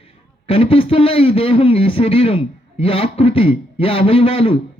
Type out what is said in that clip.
కనిపిస్తున్న ఈ దేహం, ఈ శరీరం, ఈ ఆకృతి, ఈ అవయవాలు.